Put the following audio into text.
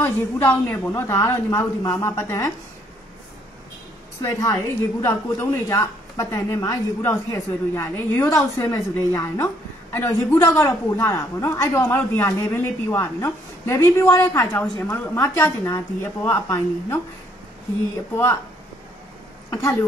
ရေကူးတောင်းနဲ့ပေါ့နော်။ဒါကတော့ညီမတို့ဒီမှာအမပတ်တန်ဆွဲထားတယ်။ရေကူးတောက်ကိုတုံးနေကြပတ်တန်နဲ့မှာရေကူးတောက်ထည့်ဆွဲလို့ရတယ်။ရိုးရိုးတောက်ဆွဲမယ်ဆိုလည်းရတယ်နော်။အဲ့တော့ရေကူးတောက်ကတော့ပိုလှတာပေါ့နော်။အဲ့တော့မတို့ဒီဟာ level လေးပြီးသွားပြီနော်။ level ပြီးသွားတဲ့ခါကျတော့ရှင်အမတို့အမပြတင်တာဒီအပေါ်ကအပိုင်းလေးနော်။ဒီအပေါ်ကအထက်လေး။